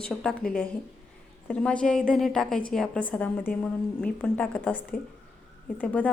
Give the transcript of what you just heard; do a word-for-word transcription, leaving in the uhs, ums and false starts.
टाकलेली आहे. तर माझी आई धने टाकायची या प्रसादामध्ये, म्हणून मी पण टाकत असते. इथे बदाम.